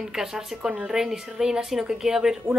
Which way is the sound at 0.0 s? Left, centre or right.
Centre.